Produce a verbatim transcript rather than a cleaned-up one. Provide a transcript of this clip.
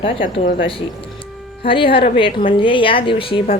चतुर्दशी. हरिहर भेट म्हणजे या दिवशी.